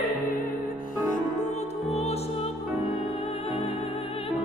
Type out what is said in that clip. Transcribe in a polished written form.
Ne touche.